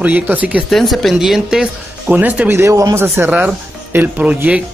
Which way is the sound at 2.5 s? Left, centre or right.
Right.